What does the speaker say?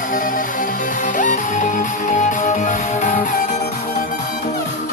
(no speech)